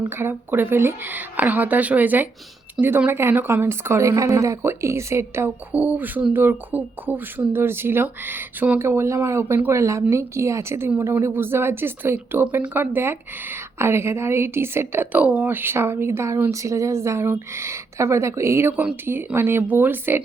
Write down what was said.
খারাপ করে ফেলি আর হতাশ হয়ে যাই যে তোমরা কেন কমেন্টস করো। এখানে দেখো এই সেটটাও খুব সুন্দর, খুব খুব সুন্দর ছিল। সুমোকে বললাম আর ওপেন করে লাভ নেই, কী আছে তুই মোটামুটি বুঝতে পারছিস তো, একটু ওপেন কর দেখ। আর রেখে দে। আর এই টি সেটটা তো অস্বাভাবিক দারুণ ছিল, জাস্ট দারুণ। তারপর দেখো এইরকম টি মানে বোল সেট।